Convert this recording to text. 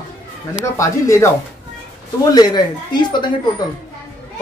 मैंने कहा पाजी ले जाओ, तो वो ले गए 30 पतंगे टोटल।